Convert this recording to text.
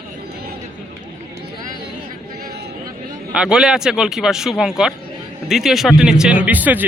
আর গোলে আছে গোলকিপার শুভঙ্কর। দ্বিতীয় শটটি নিচ্ছেন বিশ্বজিৎ।